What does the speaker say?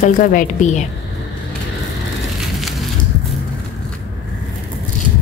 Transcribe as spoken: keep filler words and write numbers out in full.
का वेट भी है।